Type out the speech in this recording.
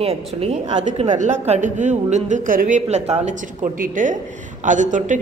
Actually அதுக்கு நல்லா கடுகு, உளுந்து, கருவேப்பிலை தாளிச்சிட்டு கொட்டிட்டு அது தொட்டு.